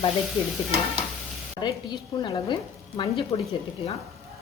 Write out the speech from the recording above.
வதக்கி எடுத்துக்கலாம். அரை டீஸ்பூன் அளவு மஞ்சள் பொடி சேர்த்துக்கலாம்.